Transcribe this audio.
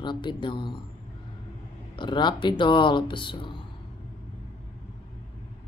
Rapidão. Rapidola, pessoal.